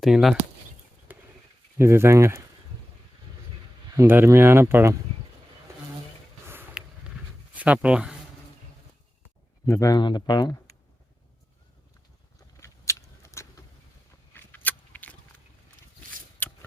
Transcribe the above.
பார்த்தீங்களா, இதுதாங்க அந்த அருமையான பழம். சாப்பிட்லாம். இந்த பாருங்க அந்த பழம்.